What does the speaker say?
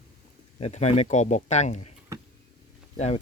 แต่ทำไมไม่ก่อบอกตั้ง ยาย